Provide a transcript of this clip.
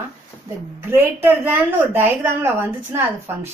இந்த greater than ஒரு டயக்ராம்ல வந்துச்சுன்னா அது ஃபங்க்ஷன்.